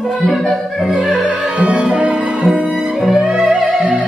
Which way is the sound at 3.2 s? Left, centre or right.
Centre.